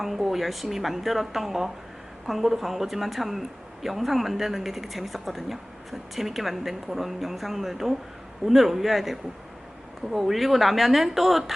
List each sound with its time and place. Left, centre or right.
0.0 s a woman's voice: centre